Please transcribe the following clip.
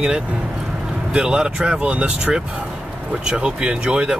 It and did a lot of travel in this trip, which I hope you enjoyed. That